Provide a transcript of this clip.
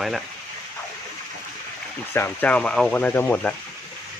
อยละ อีก3เจ้ามาเอาก็น่าจะหมดละ